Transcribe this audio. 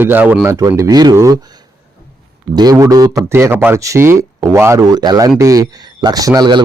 ఉన్నటువంటి వీరు దేవుడు ప్రత్యేకపరిచి వారు ఎలాంటి లక్షణాలు కలిగి.